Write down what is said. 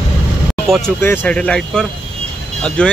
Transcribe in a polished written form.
पहुंच चुके हैं सैटेलाइट पर। अब जो है।